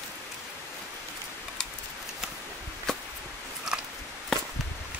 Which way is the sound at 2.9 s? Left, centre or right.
Centre.